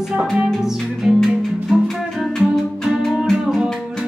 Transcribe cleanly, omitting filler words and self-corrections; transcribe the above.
さめのすべて僕の心を。